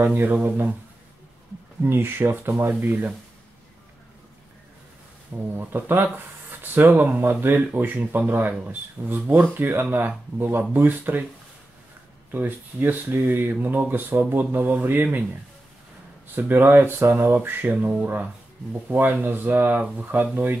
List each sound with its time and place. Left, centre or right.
0.0 s speech: right
1.8 s speech: right
5.6 s speech: right
12.3 s speech: right
16.3 s speech: right